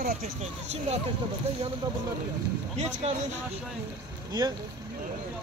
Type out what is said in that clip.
Ateşleyecek. Şimdi ateşlemesen yanında bunlar diyor. Geç kardeş. Niye?